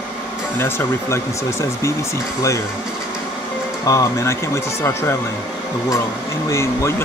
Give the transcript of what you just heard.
And that's her reflecting. So it says BBC Player. Oh man, I can't wait to start traveling the world. Anyway, what you